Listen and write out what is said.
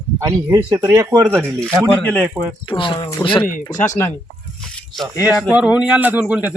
आणि हे क्षेत्र एकवर झालेले आहे. कुणी केलं एकवर? शासनाने हे ॲक्वार होऊन याला 2 गुंठ्याचं.